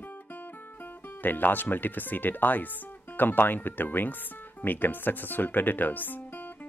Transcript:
Their large multifaceted eyes, combined with their wings, make them successful predators.